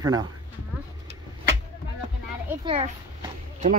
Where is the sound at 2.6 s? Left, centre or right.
Centre.